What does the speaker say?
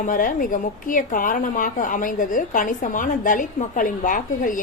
அமர மிக முக்கிய காரணமாக அமைந்தது கணிசமான தலித் மக்களின் வாக்குகள்.